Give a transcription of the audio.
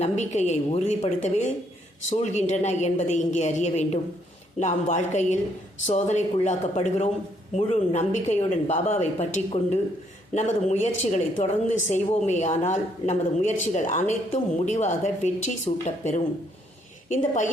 நம்பிக்கையை உறுதிப்படுத்தவே சூழ்கின்றன என்பதை இங்கே அறிய வேண்டும். நாம் வாழ்க்கையில் சோதனைக்குள்ளாக்கப்படுகிறோம். முழு நம்பிக்கையுடன் பாபாவை பற்றி கொண்டு நமது முயற்சிகளை தொடர்ந்து செய்வோமேயானால் நமது முயற்சிகள் அனைத்தும் முடிவாக வெற்றி சூட்டப்பெறும். இந்த பையன்.